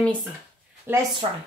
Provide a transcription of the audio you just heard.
Me see. Let's try.